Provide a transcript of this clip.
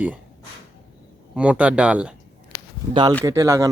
মোটা ডাল, ডাল কেটে লাগানো।